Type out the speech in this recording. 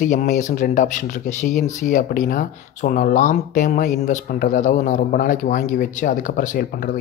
எம்ஐஎஸ்ன்னு ரெண்டு ஆப்ஷன் இருக்குது. சிஎன்சி அப்படின்னா ஸோ நான் லாங் டேர்மாக இன்வெஸ்ட் பண்ணுறது, அதாவது நான் ரொம்ப நாளைக்கு வாங்கி வச்சு அதுக்கப்புறம் சேல் பண்ணுறது.